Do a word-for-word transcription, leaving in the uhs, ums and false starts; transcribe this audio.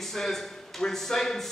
Says, when Satan